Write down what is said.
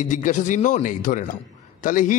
জিজ্ঞাসা চিহ্নও নেই, ধরে নাও। তাহলে হি।